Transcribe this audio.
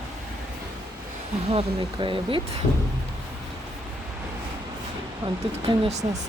Гарний краєвид. А тут, звісно,